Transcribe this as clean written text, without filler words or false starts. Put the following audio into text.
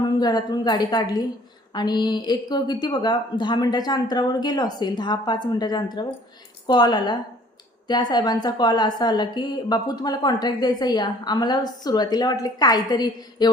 म्हणून घरातून गाडी काढली आणि एक किती बघा 10 मिनटाच्या अंतरावर गेलो असेल, 10-5 मिनटाच्या अंतरावर कॉल आला. त्या साहेबांचा कॉल असा आला की बापू, तुम्हाला कॉन्ट्रॅक्ट द्यायचा, या. आम्हाला सुरुवातीला वाटले काहीतरी.